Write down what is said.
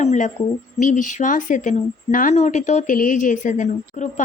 నీ విశ్వాస్యతను నా నోటితో తెలియజేసెదను. కృప.